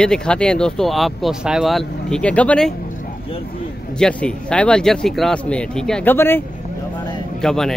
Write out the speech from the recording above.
ये दिखाते हैं दोस्तों आपको साहिवाल, ठीक है। गबन है Jersey, Sahiwal Jersey cross में है, ठीक है। गबन है, गबन है।